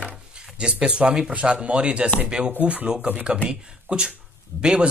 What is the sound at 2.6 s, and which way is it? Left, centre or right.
Speech, right.